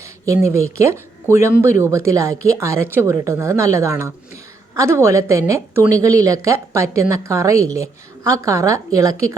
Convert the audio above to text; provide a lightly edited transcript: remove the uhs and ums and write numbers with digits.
എന്നിവയ്ക്ക് കുഴമ്പ് രൂപത്തിലാക്കി അരച്ചു പുരട്ടുന്നത് നല്ലതാണ്. അതുപോലെ തന്നെ തുണികളിലൊക്കെ പറ്റുന്ന കറയില്ലേ, ആ കറ ഇളക്കി.